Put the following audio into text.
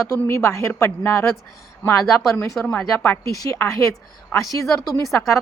मी बाहेर पडणारच, माझा परमेश्वर माझ्या पाठीशी आहेच, अशी जर तुम्ही सकारात्मक.